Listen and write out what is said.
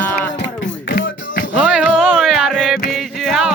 হই হই আরে বিষ।